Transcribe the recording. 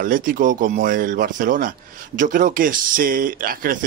Atlético, como el Barcelona. Yo creo que se ha crecido.